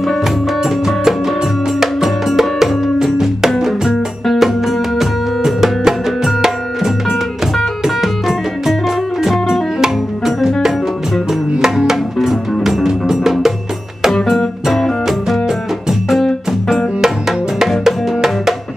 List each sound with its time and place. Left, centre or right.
1.8 s music: centre
15.0 s music: centre